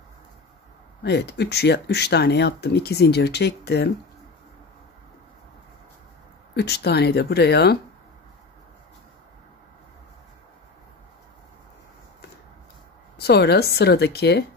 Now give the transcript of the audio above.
Evet, 3 tane yaptım. 2 zincir çektim. 3 tane de buraya. Sonra sıradaki